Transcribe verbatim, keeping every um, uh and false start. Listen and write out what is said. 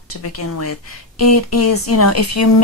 to begin with. It is, you know, if you